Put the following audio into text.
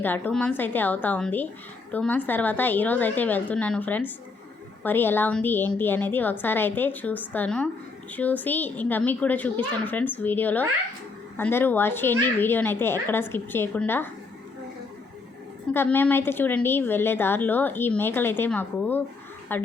ఇంకా 2 మంత్స్ అయితే అవుతా ఉంది. 2 మంత్స్ తర్వాత ఈరోజు అయితే వెళ్తున్నాను ఫ్రెండ్స్. వరి ఎలా ఉంది ఏంటి అనేది ఒకసారి అయితే చూస్తాను. చూసి ఇంకా మీకు కూడా చూపిస్తాను ఫ్రెండ్స్ వీడియోలో. అందరూ వాచ్ చేయండి వీడియోని అయితే ఎక్కడ స్కిప్ చేయకుండా. ఇంకా మేమైతే చూడండి వెళ్ళే దారిలో ఈ మేకలైతే మాకు.